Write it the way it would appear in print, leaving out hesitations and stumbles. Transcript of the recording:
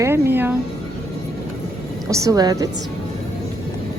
Премія. Оселедець.